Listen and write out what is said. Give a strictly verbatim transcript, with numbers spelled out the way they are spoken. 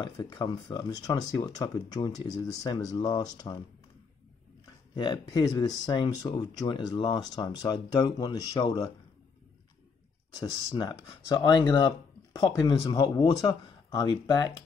For comfort. I'm just trying to see what type of joint it is. It's the same as last time. Yeah, it appears to be the same sort of joint as last time, so I don't want the shoulder to snap. So I'm gonna pop him in some hot water. I'll be back.